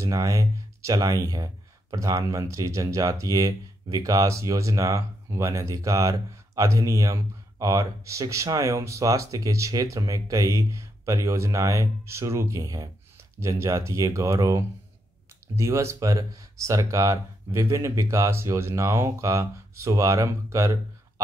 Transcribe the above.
योजनाएं चलाई हैं। प्रधानमंत्री जनजातीय विकास योजना, वन अधिकार अधिनियम और शिक्षा एवं स्वास्थ्य के क्षेत्र में कई परियोजनाएं शुरू की हैं। जनजातीय गौरव दिवस पर सरकार विभिन्न विकास योजनाओं का शुभारंभ कर।